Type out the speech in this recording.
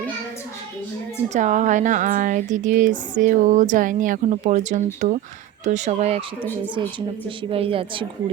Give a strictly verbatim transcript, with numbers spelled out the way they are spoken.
যাওয়া হয় না। আর দিদিও এসছে, ও যায়নি এখনও পর্যন্ত। তো সবাই একসাথে হয়েছে, এর জন্য পিসি বাড়ি যাচ্ছি ঘুরে।